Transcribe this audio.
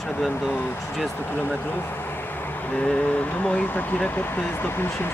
Szedłem do 30 km. No mój taki rekord to jest do 50.